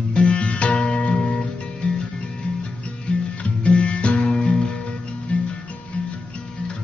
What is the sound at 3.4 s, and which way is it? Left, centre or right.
Music, left.